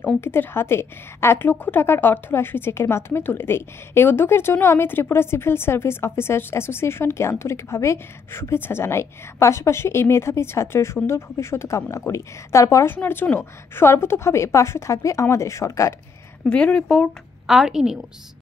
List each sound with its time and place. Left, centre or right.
0.2 s a woman's voice: left
12.9 s a woman's voice: left
16.4 s speech: centre
17.5 s a woman's voice: centre